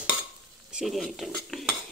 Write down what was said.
ശരിയായിട്ടുണ്ട്.